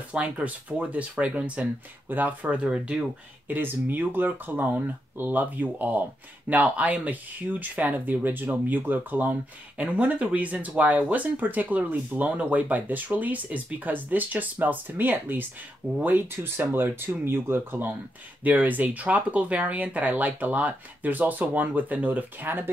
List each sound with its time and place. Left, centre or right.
0.1 s speech: right
2.0 s speech: right
2.5 s speech: right
3.4 s speech: right
18.4 s speech: right